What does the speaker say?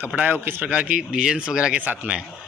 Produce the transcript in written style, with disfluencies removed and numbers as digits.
कपड़ा है और किस प्रकार की डिजाइन्स वगैरह के साथ में है।